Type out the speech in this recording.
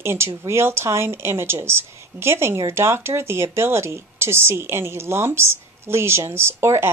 into real-time images, giving your doctor the ability to see any lumps, lesions, or